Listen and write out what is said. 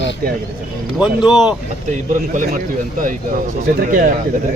ಹತ್ಯೆ ಆಗಿದೆ ಸರ್. ಒಂದು ಮತ್ತೆ ಇಬ್ಬರನ್ನು ಕೊಲೆ ಮಾಡ್ತೀವಿ ಅಂತ ಈಗ ಬೆದರಿಕೆ ಆಗ್ತಿದೆ.